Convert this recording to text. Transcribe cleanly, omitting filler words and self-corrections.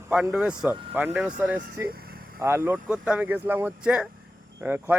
পাণ্ডবেশ্বর এসেছি। আর লোড করতে আমি গেছিলাম হচ্ছে।